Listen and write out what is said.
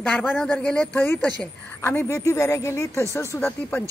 धारबांदोड्यार गेले थंय तशें, आमी बेती वेरे गेली थंयसर सुद्दां ती पंचायत.